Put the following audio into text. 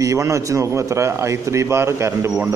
V1 വെച്ച് നോക്കുമ്പോൾ എത്ര I3 bar current പോകുന്നുണ്ട്.